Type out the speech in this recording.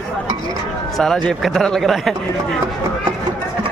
सारा जेब का तरह लग रहा है।